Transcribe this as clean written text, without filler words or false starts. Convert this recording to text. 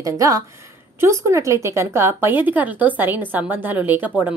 విధంగా చూసుకున్నట్లయితే కనుక పై అధికారులతో సరైన సంబంధాలు లేకపోవడం.